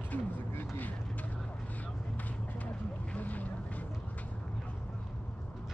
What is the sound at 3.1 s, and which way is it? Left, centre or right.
Boat, left.